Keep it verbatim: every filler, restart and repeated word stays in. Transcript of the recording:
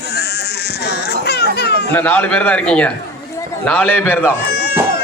இன்னும் நாலு பேர் தான் இருக்கீங்க. நாலே பேர் தான்.